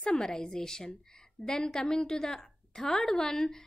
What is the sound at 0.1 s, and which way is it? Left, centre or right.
A woman's voice, left.